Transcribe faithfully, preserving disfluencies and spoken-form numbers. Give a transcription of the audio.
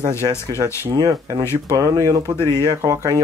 Da Jessie que eu já tinha eram de pano e eu não poderia colocar em